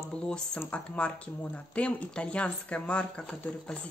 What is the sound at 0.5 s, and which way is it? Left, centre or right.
Speech, left.